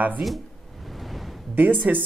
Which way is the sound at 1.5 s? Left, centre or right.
Right.